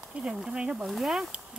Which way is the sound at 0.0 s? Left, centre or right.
Centre.